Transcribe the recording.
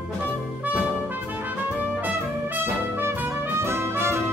(no speech)